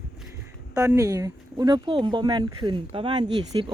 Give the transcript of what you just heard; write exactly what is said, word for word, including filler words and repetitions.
ตอนนี้อุณหภูมิบ่แม่นขึ้นประมาณ ยี่สิบ